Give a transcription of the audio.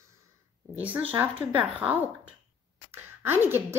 Wissenschaft überhaupt. Einige